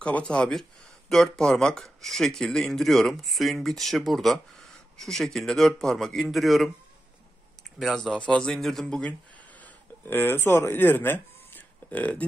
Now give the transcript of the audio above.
Kaba tabir. 4 parmak şu şekilde indiriyorum. Suyun bitişi burada. Şu şekilde 4 parmak indiriyorum. Biraz daha fazla indirdim bugün. Sonra ilerine.